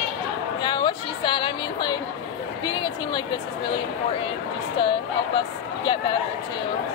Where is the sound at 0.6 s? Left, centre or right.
Centre.